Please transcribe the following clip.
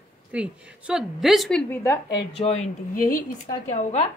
3। So this will be the adjoint, यही इसका क्या होगा?